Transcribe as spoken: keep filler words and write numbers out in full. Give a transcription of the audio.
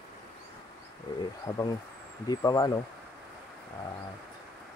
Eh, habang hindi pa maano, at.